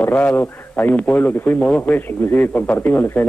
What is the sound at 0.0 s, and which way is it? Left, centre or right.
A man's voice, left.